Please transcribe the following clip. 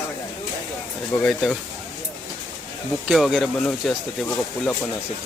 हे बघा, इथं बुके वगैरे बनवचे असतात. ते बघा, फुलं पण असतात.